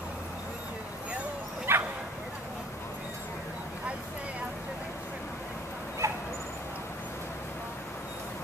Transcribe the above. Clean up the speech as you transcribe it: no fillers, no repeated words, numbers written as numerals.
We do yellow, purple, purple. I'd say after next.